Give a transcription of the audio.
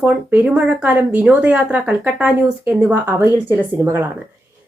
Phone, പെരുമഴക്കാലം, വിനോദയാത്ര, Calcutta news എന്നിവ അവയിൽ ചില സിനിമകളാണ്.